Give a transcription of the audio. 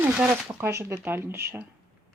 Зараз покажу детальніше.